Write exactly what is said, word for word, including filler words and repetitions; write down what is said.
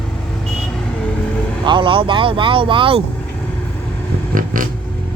เบาเราเบาเบาเบา